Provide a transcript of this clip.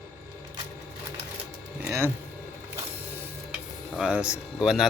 Ayan. Gawa natin.